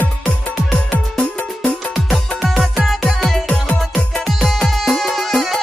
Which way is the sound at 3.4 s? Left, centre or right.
Centre.